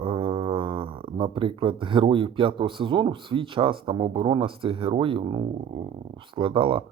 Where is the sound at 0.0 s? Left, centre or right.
Right.